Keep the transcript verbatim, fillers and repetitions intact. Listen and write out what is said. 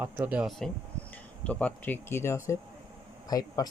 পাত্র দেওয়া আছে। তো পাত্রে কী দেওয়া আছে? ফাইভ।